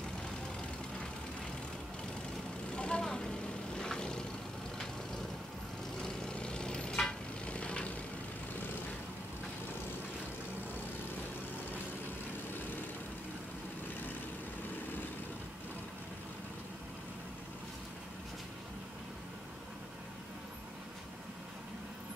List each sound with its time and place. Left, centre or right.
2.7 s vehicle: left
5.9 s vehicle: centre